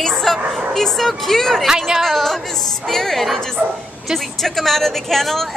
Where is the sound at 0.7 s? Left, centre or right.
Centre.